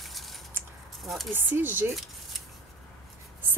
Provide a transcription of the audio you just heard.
Alors ici, j'ai